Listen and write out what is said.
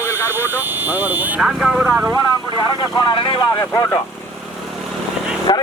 Car போட்டும். நான்காவதாக ஓணாங்குடி அரங்கக்கோண நினைவாக போட்டோம்.